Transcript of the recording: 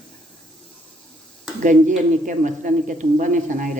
ಗಂಜಿ ಅನ್ನಕ್ಕೆ, ಮೊಸರನ್ನಕ್ಕೆ ತುಂಬಾ ಚೆನ್ನಾಗಿರುತ್ತೆ.